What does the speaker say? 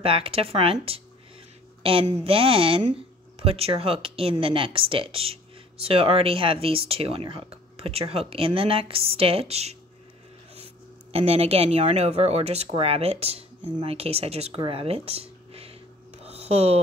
Back to front, and then put your hook in the next stitch. So you already have these two on your hook. Put your hook in the next stitch, and then again, yarn over or just grab it. In my case, I just grab it. Pull.